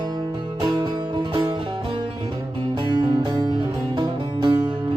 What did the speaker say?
(no speech)